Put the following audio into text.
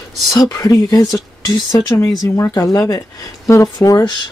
So pretty. You guys do such amazing work. I love it. Little flourish.